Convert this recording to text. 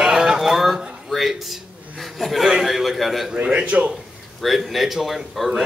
Or rate, depending on how you look at it. Rachel. Rachel or Rachel.